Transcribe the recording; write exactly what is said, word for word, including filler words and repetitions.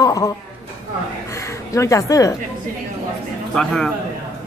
Trong chả sữa.